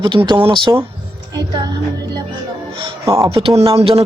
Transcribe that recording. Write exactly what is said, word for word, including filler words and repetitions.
আপু, তুমি কেমন আছো? এই তো আলহামদুলিল্লাহ ভালো। আপু, তোমার নাম যেন?